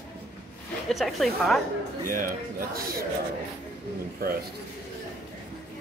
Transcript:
It's actually hot. Yeah, that's wow. I'm impressed.